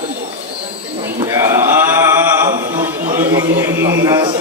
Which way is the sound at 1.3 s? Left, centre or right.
Centre.